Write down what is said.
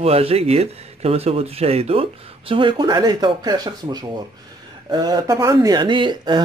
جيد كما سوف تشاهدون، وسوف يكون عليه توقيع شخص مشهور. طبعا يعني.